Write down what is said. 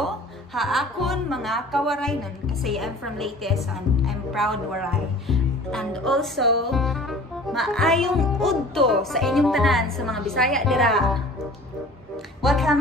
Ha akon mga kawaraynon kasi I'm from Leyte, so I'm proud Waray. And also, maayong udto sa inyong tanan sa mga Bisaya dira. Welcome.